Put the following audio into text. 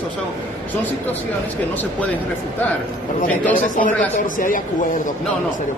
Son situaciones que no se pueden refutar. Entonces, con relación, si hay acuerdo. No.